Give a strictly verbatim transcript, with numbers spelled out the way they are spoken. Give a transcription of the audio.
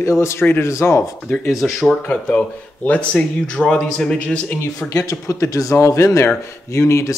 Illustrator dissolve. There is a shortcut though. Let's say you draw these images and you forget to put the dissolve in there. You need to